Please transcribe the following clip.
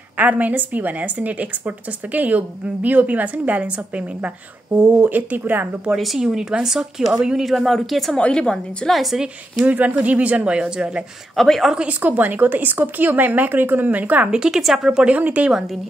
Are minus P भने जस्तै net export जस्तो के यो बिओपीमा छ नि, ब्यालेन्स अफ पेमेन्टमा हो। यति कुरा हाम्रो पढेपछि युनिट 1 सकियो। अब युनिट 1मा अरू के छ म अहिले भनिदिन्छु ल। यसरी युनिट 1को रिभिजन भयो हजुरहरूलाई। अब अर्को स्कोप भनेको त स्कोप के हो? म्याक्रो इकोनोमी भनेको हामीले के के च्याप्टर पढेको नि त्यही भनिदिने।